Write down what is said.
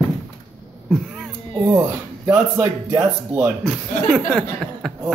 Oh, that's like death's blood.